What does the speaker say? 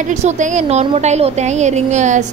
होते हैं ये नॉन मोटाइल होते हैं, ये रिंग।